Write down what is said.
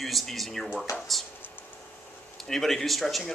Use these in your workouts. Anybody do stretching at